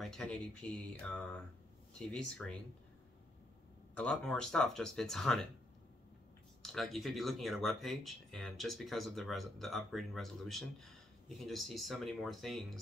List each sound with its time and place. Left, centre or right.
0.0 s speech: centre
3.9 s speech: centre
6.6 s speech: centre